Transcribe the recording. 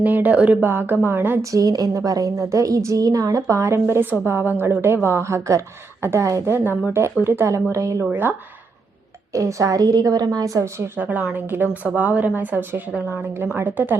ഒരു ഭാഗമാണ് ജീൻ എന്ന് പറയുന്നത്. ഈ ജീനാണ് പാരമ്പര്യ സ്വഭാവങ്ങളുടെ വാഹകർ. അതായത് നമ്മുടെ ഒരു തലമുറയിലുള്ള ശാരീരികപരമായ സവിശേഷതകളാണെങ്കിലും സ്വഭാവപരമായ സവിശേഷതകളാണെങ്കിലും അടുത്ത